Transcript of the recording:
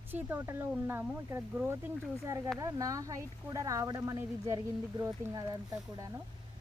మిర్చి తోటలో ఉన్నాము. ఇక్కడ గ్రోతింగ్ చూసారు కదా, నా హైట్ కూడా రావడం అనేది జరిగింది గ్రోతింగ్ అదంతా కూడాను.